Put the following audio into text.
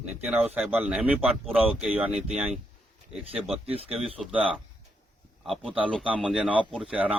नितीनराव साहेबाला नेहमी पाठपुरावा केयो आणि ते 132 केवी सुद्धा आपू तालुका म्हणजे नवापूर शहरा.